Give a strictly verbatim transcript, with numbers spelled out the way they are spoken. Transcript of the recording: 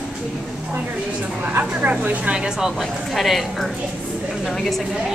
My hair is just so flat. After graduation, I guess I'll like cut it, or I don't know, I guess I can.